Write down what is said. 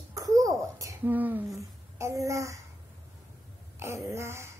Cool. And.